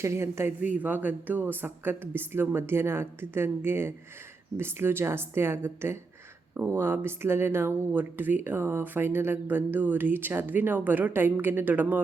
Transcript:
ಚಳಿ ಅಂತ ಇದ್ವಿ. ಇವಾಗಂತೂ ಸಖತ್ ಬಿಸಿಲು, ಮಧ್ಯಾಹ್ನ ಆಗ್ತಿದ್ದಂಗೆ ಬಿಸಿಲು ಜಾಸ್ತಿ ಆಗುತ್ತೆ. ಆ ಬಿಸಿಲಲ್ಲೇ ನಾವು ಹೊರಟ್ವಿ. ಫೈನಲಾಗಿ ಬಂದು ರೀಚ್ ಆದ್ವಿ. ನಾವು ಬರೋ ಟೈಮ್ಗೆ ದೊಡ್ಡಮ್ಮ.